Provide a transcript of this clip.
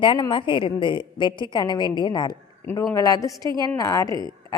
நிதானமாக இருந்து வெற்றி காண வேண்டிய நாள். இன்று உங்கள் அதிர்ஷ்ட எண் 6.